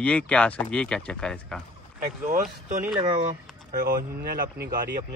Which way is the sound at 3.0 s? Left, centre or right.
Right.